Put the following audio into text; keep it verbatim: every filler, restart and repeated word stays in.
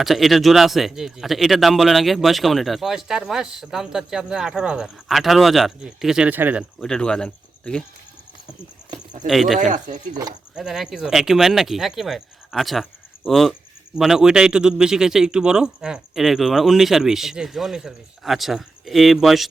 আচ্ছা, এটার জোড়া আছে? জি জি। আচ্ছা, এটার দাম বলেন আগে, বয়স কেমন এটার? বয়স চার মাস, দাম চাচ্ছি আপনার আঠারো হাজার। আঠারো হাজার। জি। ঠিক আছে, এটা ছেড়ে দেন, ওইটা ঢুকা দেন দেখি। এই দেখেন। একই জোড়া। এই দেন, একই জোড়া। একই ম্যান নাকি? একই মায়ের। আচ্ছা, ও মানে ওইটা একটু দুধ বেশি খাইছে, একটু বড়। হ্যাঁ। এটা একটু মানে উনিশ আর বিশ। জি জি, উনিশ আর বিশ। আচ্ছা, এই বয়স।